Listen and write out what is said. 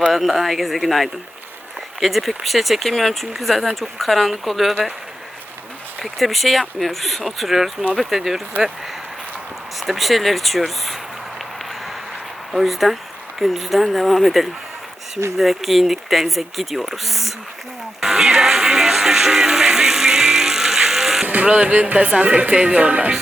Sabahından herkese günaydın. Gece pek bir şey çekemiyorum çünkü zaten çok karanlık oluyor ve pek de bir şey yapmıyoruz. Oturuyoruz, muhabbet ediyoruz ve işte bir şeyler içiyoruz. O yüzden gündüzden devam edelim. Şimdi direkt giyindik, denize gidiyoruz. Buraları dezenfekte ediyorlar.